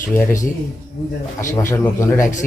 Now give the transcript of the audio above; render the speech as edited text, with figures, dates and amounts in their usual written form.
শুয়ে রয়েছি, আশেপাশের লোকজনের ডাকছি।